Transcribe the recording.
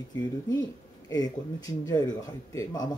リキュールに、これね、ジンジャーエールが入って、まあ、甘